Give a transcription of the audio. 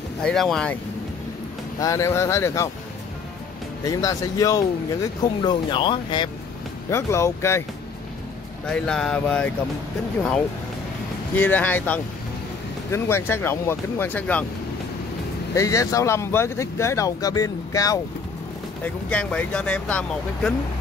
Đẩy ra ngoài. Anh em có thấy được không? Thì chúng ta sẽ vô những cái khung đường nhỏ hẹp rất là ok. Đây là về cụm kính chiếu hậu, chia ra hai tầng, kính quan sát rộng và kính quan sát gần. Thì Z65 với cái thiết kế đầu cabin cao thì cũng trang bị cho anh em ta một cái kính.